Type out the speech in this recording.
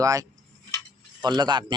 فل کردے۔